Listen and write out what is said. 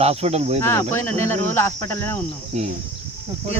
Hospital పోయింది? పోయిన నెల రోజులు హాస్పిటల్లోనే ఉన్నాం. ఇక.